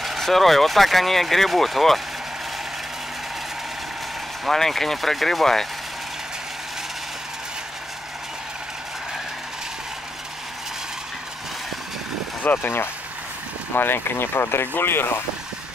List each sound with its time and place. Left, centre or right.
0.0 s speech: centre
4.5 s speech: centre
12.4 s speech: left